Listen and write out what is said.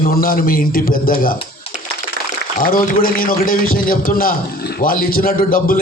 ఉన్నాను మీ ఇంటి పెద్దగా. ఆ రోజు కూడా నేను ఒకటే విషయం చెప్తున్నా, వాళ్ళు ఇచ్చినట్టు డబ్బులు.